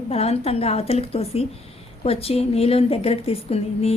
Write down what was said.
బలవంతంగా అవతలికి తోసి వచ్చి నీలుని దగ్గరకు తీసుకుంది.